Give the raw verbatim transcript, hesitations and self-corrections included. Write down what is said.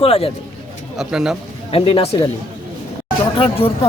করা যাবে। আপনার নাম? এমডি নাসির আলী। চটার জোরপা।